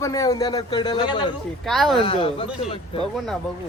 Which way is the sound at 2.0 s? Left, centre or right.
Centre.